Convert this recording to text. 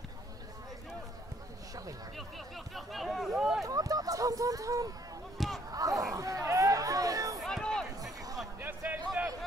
Shoving. Tom, Tom, Tom, Tom, Tom.